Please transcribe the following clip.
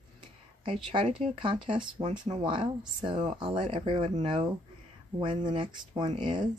I try to do a contest once in a while, so I'll let everyone know when the next one is.